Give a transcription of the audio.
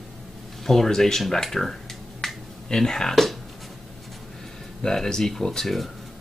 Polarization vector n hat that is equal to